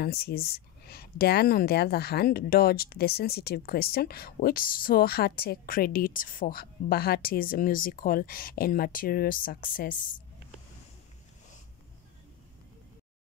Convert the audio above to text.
Diana, on the other hand, dodged the sensitive question, which saw her take credit for Bahati's musical and material success.